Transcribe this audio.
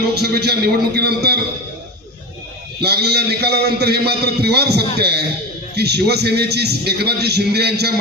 लोकसभेच्या निवडणुकीनंतर लागलेल्या निकालानंतर हे मात्र त्रिवार सत्य आहे की शिवसेनेची एकनाथजी शिंदे यांच्या.